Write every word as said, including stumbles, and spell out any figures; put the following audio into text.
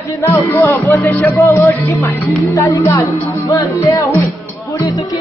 Final, porra, você chegou longe demais, tá ligado? Mano, cê é ruim, por isso que.